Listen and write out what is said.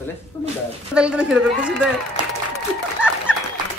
Λες το μοντάζ. Θέλετε να χειροκροτήσετε.